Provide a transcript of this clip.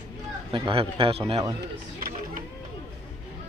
I think I'll have to pass on that one.